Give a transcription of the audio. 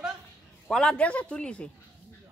কলা দেশে তুলিছে।